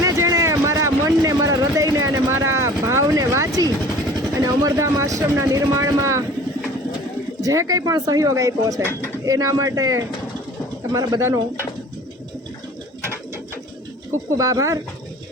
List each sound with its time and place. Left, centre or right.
0.0 s a sound: right
2.3 s speech: right
7.4 s speech: right
14.3 s speech: right